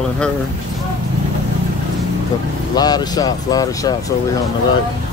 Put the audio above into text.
Her. A lot of shops over here on the right.